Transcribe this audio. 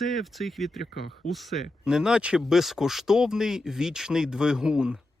В цих вітряках. Усе. Неначе безкоштовний вічний двигун.